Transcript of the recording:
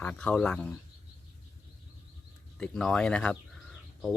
ทางเข้ารัง เด็กน้อยนะครับ เพราะ